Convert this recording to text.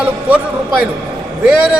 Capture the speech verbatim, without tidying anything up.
కోట్ల రూపాయలు వేరే.